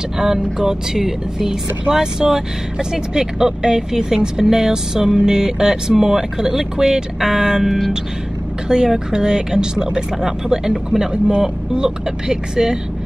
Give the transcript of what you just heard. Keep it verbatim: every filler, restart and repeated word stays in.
And go to the supply store. I just need to pick up a few things for nails, some new, uh, some more acrylic liquid and clear acrylic and just little bits like that. Probably end up coming out with more. Look at Pixie.